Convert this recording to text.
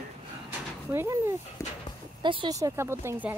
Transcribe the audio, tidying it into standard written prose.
Let's just a couple things that